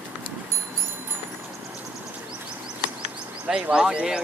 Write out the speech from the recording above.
ได้ไว โอเค.